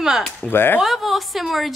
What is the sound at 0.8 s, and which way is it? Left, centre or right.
Speech, centre.